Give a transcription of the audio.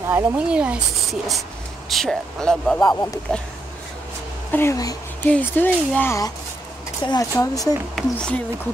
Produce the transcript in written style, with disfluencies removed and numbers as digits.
I don't want you guys to see his trick, but that won't be good. But anyway, he's doing that. So I saw this like really cool.